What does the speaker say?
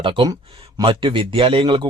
നടക്കും. മറ്റു വിദ്യാലയങ്ങൾക്ക്.